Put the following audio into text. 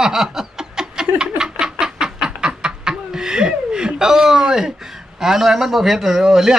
โอ้ย หน่วยมันบ่เผ็ด โอ้ย เลื